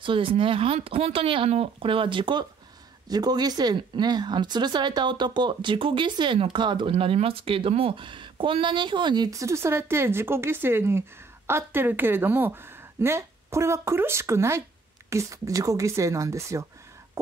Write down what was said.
そうですね。本当にこれは自己犠牲ね、吊るされた男、自己犠牲のカードになりますけれども、こんなに風に吊るされて自己犠牲に合ってるけれども、ね、これは苦しくない自己犠牲なんですよ。